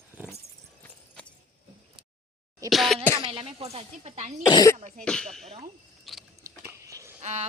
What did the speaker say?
இப்போ வந்து நம்ம எல்லாமே போட்டாச்சு. இப்போ தண்ணி நம்ம சேர்த்துக்க போகிறோம்.